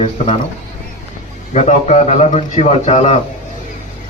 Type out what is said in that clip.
చేస్తున్నాను. గత ఒక నెల నుంచి వాళ్ళు చాలా